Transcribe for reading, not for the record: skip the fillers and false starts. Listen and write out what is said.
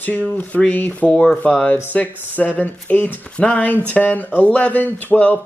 2, 3, 4, 5, 6, 7, 8, 9, 10, 11, 12,